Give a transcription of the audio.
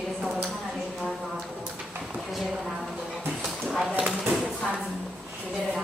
서로 편하게 대화도 하고 교제도 나누고 아이들한테 행복한 교제를.